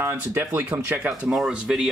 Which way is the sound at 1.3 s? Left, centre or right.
Centre.